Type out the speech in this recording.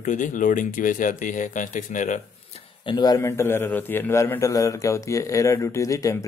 To the loading की वजह से आती है construction error. Environmental error होती है। एनवायरमेंटल एरर क्या होती है? Error due to the temperature.